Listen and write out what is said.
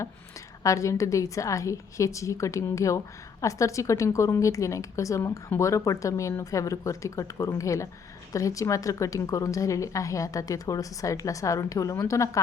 Urgent द्यायचं आहे. ह्याचीही cutting घ्यावं. अस्तरची कटिंग करून घेतली नाही की कसं मग बरं पडतं मेन फॅब्रिकवरती कट करून घ्यायला. तर ह्याची मात्र कटिंग करून झालेली आहे. आता ते थोडंसं साईडला सारून ठेवलं म्हणतो ना.